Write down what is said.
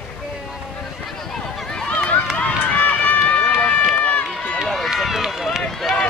Allora, il secondo.